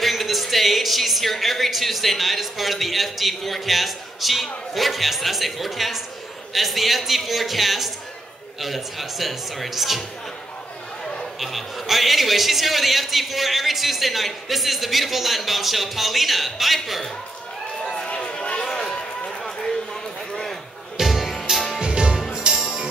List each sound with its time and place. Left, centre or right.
0.0 s a woman's voice: centre
11.3 s a man's voice: centre
18.0 s run: left
18.6 s run: left
19.4 s a sound: centre
21.0 s music: centre
21.8 s music: right